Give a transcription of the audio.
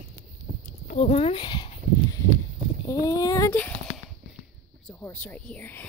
Hold on. And there's a horse right here.